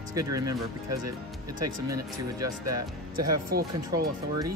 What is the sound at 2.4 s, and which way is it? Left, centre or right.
Speech, right.